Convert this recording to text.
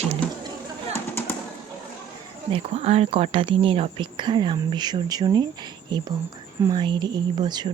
দেখো আর কটা দিনের অপেক্ষা রাম বিসর্জনের এবং মায়ের এই বছর।